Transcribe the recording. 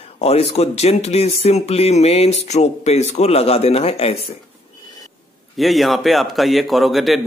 और इसको gently simply main stroke पे इसको लगा देना है ऐसे। ये यहाँ पे आपका ये कॉरुगेटेड।